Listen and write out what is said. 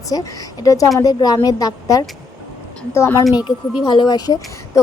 এটা হচ্ছে আমাদের গ্রামের ডাক্তার। তো আমার মেয়েকে খুবই ভালোবাসে। তো।